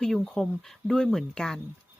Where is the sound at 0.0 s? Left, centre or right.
Centre.